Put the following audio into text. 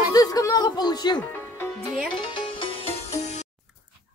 Слишком много получил. Две.